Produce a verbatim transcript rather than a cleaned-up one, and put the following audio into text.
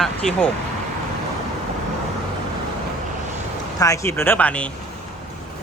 ที่หก ถ่ายคลิปเลยเด้อบานี้